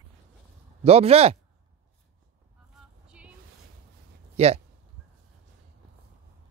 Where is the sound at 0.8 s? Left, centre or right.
Right.